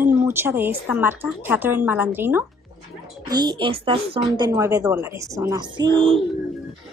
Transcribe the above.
Mucha de esta marca, Catherine Malandrino. Y estas son de $9. Son así.